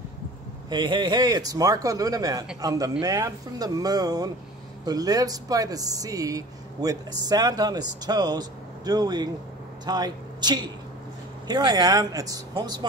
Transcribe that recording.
Hey, hey, hey, it's Marco Lunaman. I'm the man from the moon who lives by the sea with sand on his toes doing Tai Chi. Here I am at Homesmart.